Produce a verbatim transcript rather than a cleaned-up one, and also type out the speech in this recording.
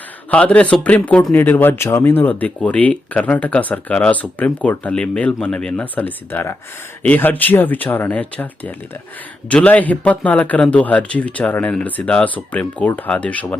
ಆದರೆ supreme court ನೀಡಿರುವ ಜಾಮೀನು ರದ್ದು ಕೋರಿ ಕರ್ನಾಟಕ ಸರ್ಕಾರ ಸುಪ್ರೀಂ ಕೋರ್ಟ್ನಲ್ಲಿ ಮೇಲ್ಮನವಿಯನ್ನ ಸಲ್ಲಿಸಿದ್ದಾರೆ. ಈ ಅರ್ಜಿಯ ವಿಚಾರಣೆ ಚಾಲ್ತಿಯಲ್ಲಿದೆ. ಜುಲೈ ಇಪ್ಪತ್ನಾಲ್ಕರಂದು ಅರ್ಜಿ ವಿಚಾರಣೆ ನಡೆಸಿದ ಸುಪ್ರೀಂ ಕೋರ್ಟ್ ಆದೇಶವನ್ನು.